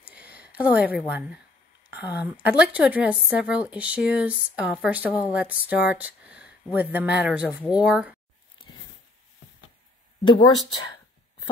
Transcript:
Hello, everyone. I'd like to address several issues. First of all, let's start with the matters of war. The worst